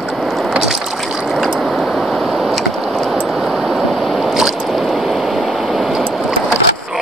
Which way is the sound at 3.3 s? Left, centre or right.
Centre.